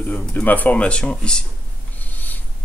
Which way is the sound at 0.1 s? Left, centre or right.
Left.